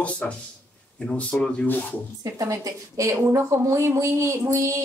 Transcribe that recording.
Cosas en un solo dibujo. Ciertamente. Un ojo muy, muy, muy.